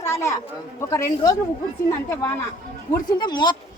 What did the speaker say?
రాలే. ఒక 2 రోజులు కురిసింది అంతే వాన కురిసింటే.